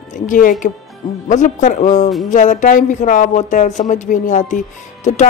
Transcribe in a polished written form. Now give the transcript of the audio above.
ये है कि मतलब ज़्यादा टाइम भी ख़राब होता है और समझ भी नहीं आती। तो।